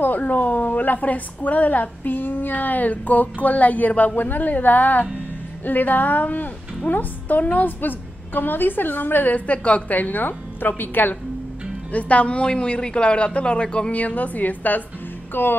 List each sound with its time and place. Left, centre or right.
0.0 s a woman's voice: left
9.5 s a woman's voice: left
9.8 s a woman's voice: left
11.9 s a man's voice: left
13.9 s a woman's voice: left
15.3 s music: left